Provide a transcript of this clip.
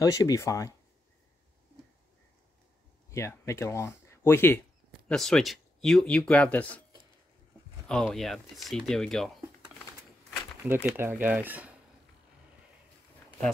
No, it should be fine. Yeah, make it long. Wait here. Let's switch. You grab this. Oh yeah, see, there we go. Look at that, guys.